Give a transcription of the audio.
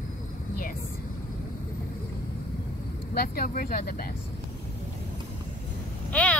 Yes. Leftovers are the best. And